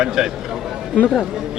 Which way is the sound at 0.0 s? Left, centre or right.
Centre.